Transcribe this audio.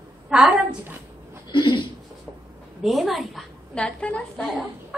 다람쥐가 네 마리가 나타났어요.